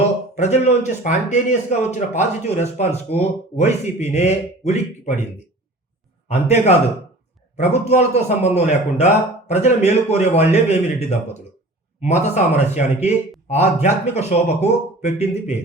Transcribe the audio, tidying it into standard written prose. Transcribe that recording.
ప్రజల్లోంచి స్పాంటేనియస్గా వచ్చిన పాజిటివ్ రెస్పాన్స్కు వైసీపీనే ఉలిక్కి పడింది. అంతేకాదు, ప్రభుత్వాలతో సంబంధం లేకుండా ప్రజల మేలు కోరే వాళ్లే వేమిరెడ్డి దంపతులు. మత సామరస్యానికి, ఆధ్యాత్మిక శోభకు పెట్టింది పేరు.